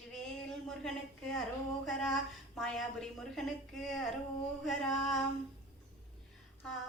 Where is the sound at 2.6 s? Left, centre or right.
Centre.